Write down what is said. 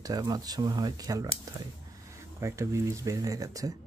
এটা মাঝে সময় হয়, খেয়াল রাখতে হয়। কয়েকটা বিবিস বের হয়ে গেছে।